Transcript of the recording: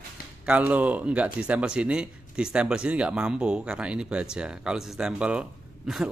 Kalau nggak di stempel sini, di stempel sini nggak mampu karena ini baja. Kalau di stempel